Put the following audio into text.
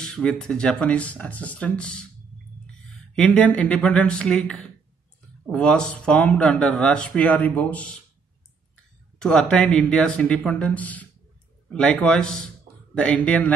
With Japanese assistance. Indian Independence League was formed under Rashbihari Bose to attain India's independence. Likewise, the Indian